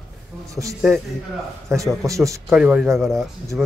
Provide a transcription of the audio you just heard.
そして最初は腰をしっかり割りながら自分。